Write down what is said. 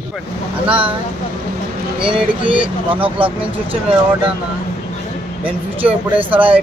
అన్న, నేను ఇక్కడికి 1 o'clock నుంచి వచ్చి నిలబడ్డా అన్న. బెనిఫిట్ ఎప్పుడు వేస్తారా?